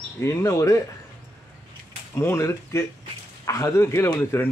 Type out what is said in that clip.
இன்னும் ஒரு 3 இருக்குது, அதுவும் கீழே வந்துச்சு.